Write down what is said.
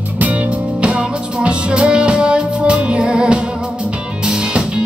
How much more should I inform you?